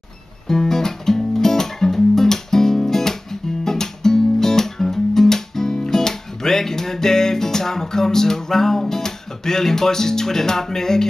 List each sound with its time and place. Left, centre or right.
0.5 s music: centre